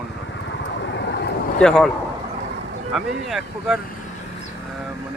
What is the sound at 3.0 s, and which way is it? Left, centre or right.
Speech, centre.